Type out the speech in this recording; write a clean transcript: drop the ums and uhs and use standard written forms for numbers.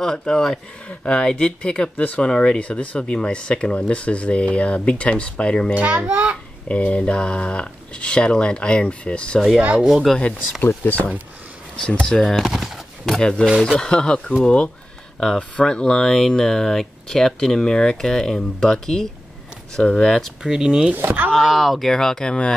Though I did pick up this one already, so this will be my second one. This is the Big Time Spider-Man and Shadowland Iron Fist. So yeah, we'll go ahead and split this one since we have those. Oh, cool. Frontline Captain America and Bucky. So that's pretty neat. Oh, Gerhawk, I'm